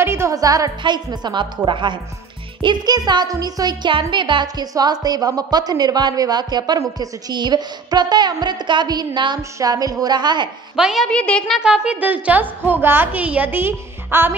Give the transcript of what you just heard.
2028 में समाप्त हो रहा है। इसके साथ 1991 बैच के स्वास्थ्य एवं पथ निर्माण विभाग के अपर मुख्य सचिव प्रत्यय अमृत का भी नाम शामिल हो रहा है। वहीं अब ये देखना काफी दिलचस्प होगा कि यदि आमिर।